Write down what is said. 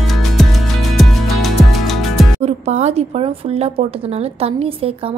ஒரு பாதி பழம் ஃபுல்லாக போட்டதுனால தண்ணி சேர்க்காம.